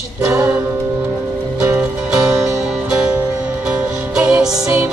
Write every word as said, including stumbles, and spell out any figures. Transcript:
Tev. Esi.